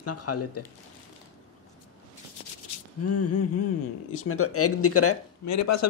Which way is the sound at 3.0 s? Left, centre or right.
Left.